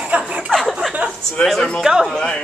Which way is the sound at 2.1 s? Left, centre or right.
Centre.